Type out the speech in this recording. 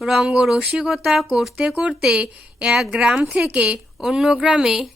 রঙ্গরসিকতা করতে করতে এক গ্রাম থেকে অন্য গ্রামে।